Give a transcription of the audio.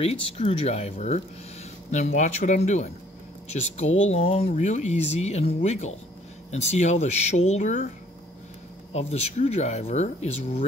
Screwdriver, then watch what I'm doing. Just go along real easy and wiggle and see how the shoulder of the screwdriver is.